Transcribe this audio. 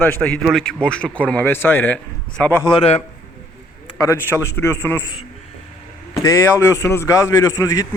Araçta hidrolik boşluk koruma vesaire. Sabahları aracı çalıştırıyorsunuz. D'ye alıyorsunuz, gaz veriyorsunuz, gitmiyor.